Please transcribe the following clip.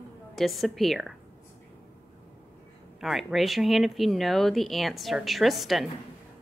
Disappear. All right, raise your hand if you know the answer. Tristan.